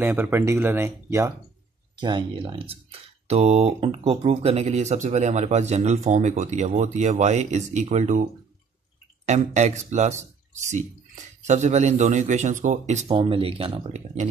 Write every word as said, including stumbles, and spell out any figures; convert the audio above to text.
हैं, परपेंडिकुलर हैं या क्या हैं ये लाइंस। तो उनको प्रूव करने के लिए सबसे पहले हमारे पास जनरल फॉर्म एक होती है, वो होती है y is equal to m x plus c। सबसे पहले इन दोनों इक्वेशंस को इस फॉर्म में लेके आना पड़ेगा, यानी।